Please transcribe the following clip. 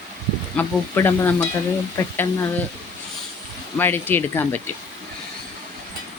അപ്പോൾ ഉപ്പിടുമ്പോൾ നമുക്കത് പെട്ടെന്നത് വഴറ്റിയെടുക്കാൻ പറ്റും.